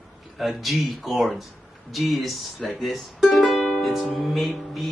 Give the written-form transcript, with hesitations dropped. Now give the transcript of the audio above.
G chords. G is like this. It's maybe.